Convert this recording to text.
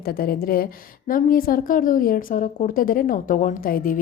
ಇದ್ದಾರೆ ಅಂದರೆ, ನಮಗೆ ಸರ್ಕಾರದವ್ರು 2000 ಕೊಡ್ತಾಯಿದ್ದಾರೆ, ನಾವು ತೊಗೊಳ್ತಾ ಇದ್ದೀವಿ.